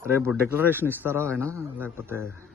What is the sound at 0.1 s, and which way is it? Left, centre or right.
Speech, centre.